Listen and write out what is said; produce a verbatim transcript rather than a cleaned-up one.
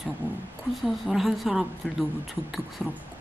코 수술 한 사람들 너무 존경스럽고.